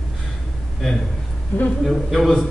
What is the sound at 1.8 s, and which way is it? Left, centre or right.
Speech, centre.